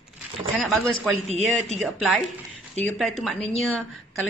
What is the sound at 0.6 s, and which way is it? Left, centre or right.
A man's voice, centre.